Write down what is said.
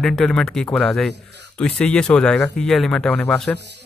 Identity element के equal आ जाए, तो इससे ये शो हो जाएगा कि ये एलिमेंट अपने पास।